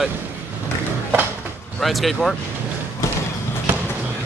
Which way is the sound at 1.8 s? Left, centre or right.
Centre.